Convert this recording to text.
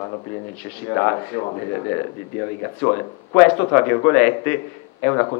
Hanno più le necessità di irrigazione. Questo, tra virgolette, è una condizione.